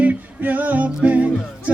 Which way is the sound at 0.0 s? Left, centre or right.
Right.